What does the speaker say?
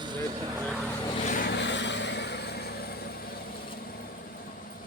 Right.